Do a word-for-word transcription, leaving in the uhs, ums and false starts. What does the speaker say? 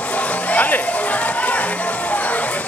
Dale.